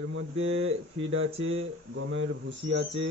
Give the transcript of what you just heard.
এর মধ্যে ফিড আছে, গমের ভুসি আছে।